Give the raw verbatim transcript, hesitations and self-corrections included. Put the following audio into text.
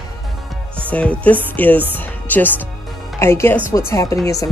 So this is just, I guess what's happening is I'm